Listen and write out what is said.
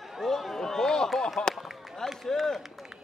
오! Nice!